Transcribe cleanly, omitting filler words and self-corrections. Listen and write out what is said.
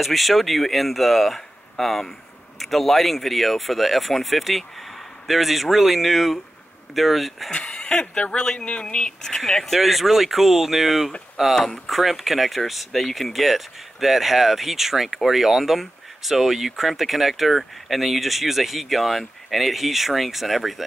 As we showed you in the lighting video for the F-150, there's these really new, they're really new neat connectors. There are these really cool new crimp connectors that you can get that have heat shrink already on them. So you crimp the connector and then you just use a heat gun and it heat shrinks and everything.